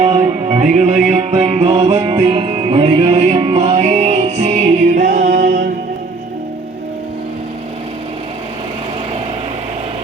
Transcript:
മണികളെയും തൻ കോപത്തിൽ മണികളെയും മായിച്ചിടാൻ.